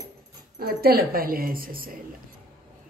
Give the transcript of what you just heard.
తెల్లపాయలు వేసేసేయాలి.